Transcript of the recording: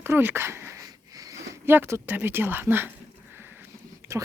Крулька, як тут тебе діла? На. Трохи.